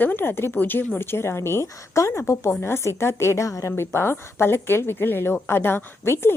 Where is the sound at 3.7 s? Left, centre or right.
Left.